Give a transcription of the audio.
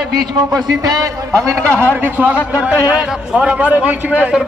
बीच में उपस्थित हैं, हम इनका हार्दिक स्वागत करते हैं। और हमारे बीच में।